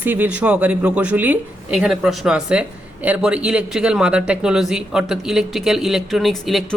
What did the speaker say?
Civil সহকারী প্রকৌশলী, এখানে প্রশ্ন আছে। এরপরে electrical mother technology, অর্থাৎ ইলেকট্রিক্যাল, ইলেকট্রনিক্স,